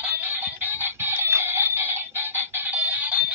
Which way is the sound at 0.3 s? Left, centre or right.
Right.